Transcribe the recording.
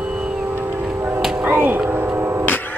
Oh!